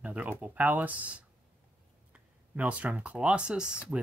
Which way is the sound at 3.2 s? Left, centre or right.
Right.